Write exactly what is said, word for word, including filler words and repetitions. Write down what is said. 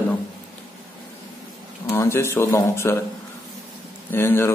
On చేసి చూద్దాం ఒకసారి ఏం జరుగుతుంది.